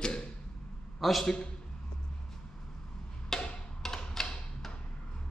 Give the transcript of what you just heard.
Açtık.